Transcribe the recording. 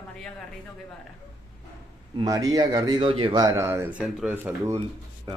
María Garrido Guevara. María Garrido Guevara, del Centro de Salud.